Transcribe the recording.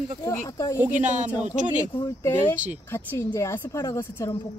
그러니까 아까 얘기했던 것처럼 고기나 뭐 조림, 고기 구울 때 멸치. 같이 이제 아스파라거스처럼.